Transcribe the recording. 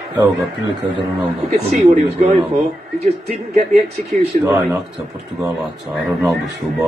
Evo ga, prilika za Ronaldo. You could see what he was going for. He just didn't get the execution right. Sjajna akcija Portugalaca, Ronaldo se ubacio.